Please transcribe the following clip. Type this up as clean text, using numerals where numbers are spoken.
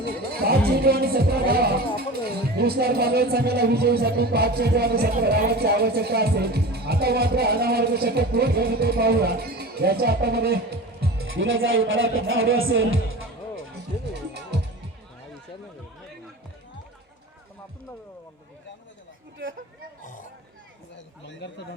5 चेंडू आणि 17 धावा. न्यू स्टार बागेत संघाला विजयीसाठी 5 चेंडू आणि 17 धावांची आवश्यकता असेल. आता मात्र अनावरचं षटक कोण घेऊन येते पाहूया. याच्या हातामध्ये दिलं जाईल, मला वाटतं नावडे असेल.